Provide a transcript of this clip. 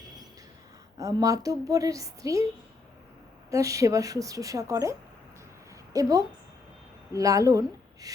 মাতব্বরের স্ত্রী তার সেবা শুশ্রূষা করে এবং লালন।